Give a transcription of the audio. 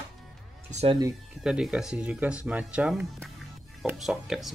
Kita dikasih juga semacam pop socket.